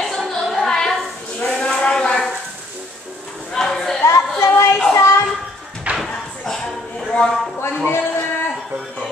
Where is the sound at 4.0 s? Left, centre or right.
Left.